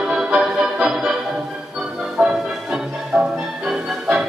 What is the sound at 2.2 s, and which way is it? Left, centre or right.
Music, centre.